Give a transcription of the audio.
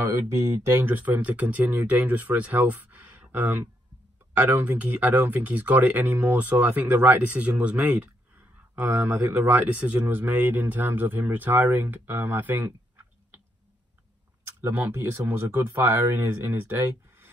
It would be dangerous for him to continue, dangerous for his health. I don't think he's got it anymore. So I think the right decision was made. I think the right decision was made in terms of him retiring. I think Lamont Peterson was a good fighter in his day.